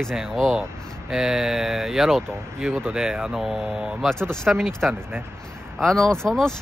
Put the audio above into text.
線を、やろうということで、まあ、ちょっと下見に来たんですね。その